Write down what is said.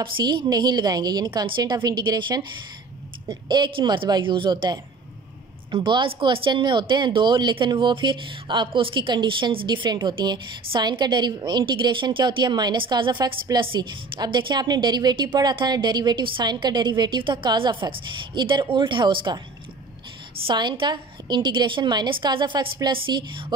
आप सी नहीं लगाएंगे, यानी constant of integration एक ही मरतबा यूज़ होता है। बहुत क्वेश्चन में होते हैं दो, लेकिन वो फिर आपको उसकी कंडीशंस डिफरेंट होती हैं। साइन का इंटीग्रेशन क्या होती है, minus cos of x plus c। अब देखें आपने डेरिवेटिव पढ़ा था ना, डेरिवेटिव साइन का डेरिवेटिव था cos of x, इधर उल्ट है उसका, साइन का integration minus cos of x plus c।